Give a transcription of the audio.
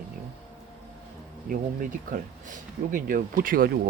영혼 메디컬. 요게 이제 붙여가지고.